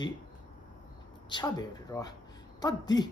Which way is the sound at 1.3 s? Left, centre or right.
Centre.